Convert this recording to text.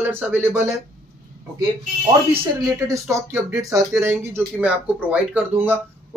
Colours available है। Okay, और भी इससे रिलेटेड स्टॉक की अपडेट्स आते रहेंगी जो कि मैं आपको प्रोवाइड कर दूंगा।